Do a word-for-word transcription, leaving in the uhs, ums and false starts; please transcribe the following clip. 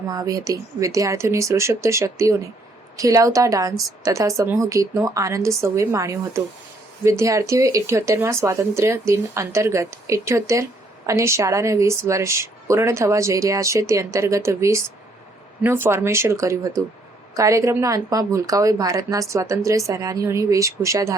આવી હતી. વિદ્યાર્થીઓની સુષુપ્ત શક્તિઓને ખીલાવતા ડાન્સ તથા સમૂહ ગીતનો આનંદ સૌએ માણ્યો હતો. વિદ્યાર્થીઓએ ઇઠ્યોતેરમાં સ્વાતંત્ર્ય દિન અંતર્ગત ઇઠ્યોતેર અને શાળાને વીસ વર્ષ પૂર્ણ થવા જઈ રહ્યા છે તે અંતર્ગત વીસનું ફોર્મેશન કર્યું હતું. કાર્યક્રમના અંતમાં ભૂલકાઓએ ભારતના સ્વાતંત્ર્ય સેનાનીઓની વેશભૂષા.